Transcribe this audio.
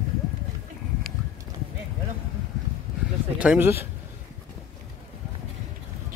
What time is it?